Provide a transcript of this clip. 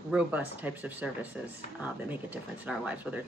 Robust types of services that make a difference in our lives, whether it's